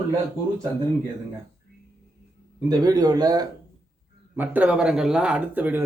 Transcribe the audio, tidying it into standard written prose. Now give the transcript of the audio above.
குரு சந்திரன் கேதுங்க. இந்த வீடியோவில் மற்ற விவரங்கள்லாம் அடுத்த வீடியோ.